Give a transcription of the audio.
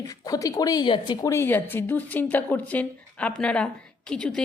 ক্ষতি করেই যাচ্ছে, করেই যাচ্ছে। দুশ্চিন্তা করছেন আপনারা, কিছুতে।